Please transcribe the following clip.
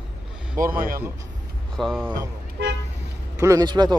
Bormagan. Ha. Puli necha pul?